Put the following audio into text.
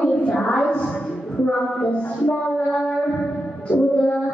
Size from the smaller to the